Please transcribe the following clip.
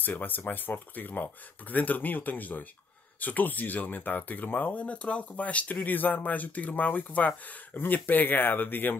Vai ser mais forte que o tigre mau. Porque dentro de mim eu tenho os dois. Se eu todos os dias alimentar o tigre mau, é natural que vá exteriorizar mais o tigre mau e que vá a minha pegada, digamos.